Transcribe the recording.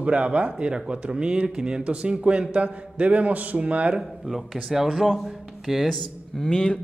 Sobraba era 4.550, debemos sumar lo que se ahorró, que es 1.000.